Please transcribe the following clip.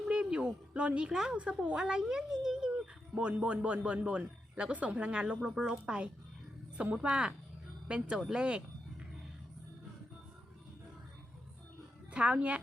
รีบอยู่หล่นอีกแล้วสบู่อะไรเนี่ย บ่นบ่นบ่นบ่นบ่นแล้วก็ส่งพลังงานลบลบลบไป สมมุติว่าเป็นโจทย์เลข เช้าเนี้ย